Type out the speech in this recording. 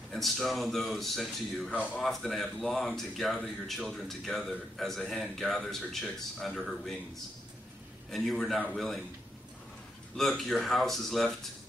And stone those sent to you. How often I have longed to gather your children together as a hen gathers her chicks under her wings, and you were not willing. Look, your house is left